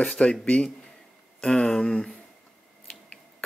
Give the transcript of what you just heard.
Type B.